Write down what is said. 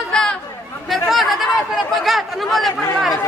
Per cosa devo essere pagata? Non voglio parlare.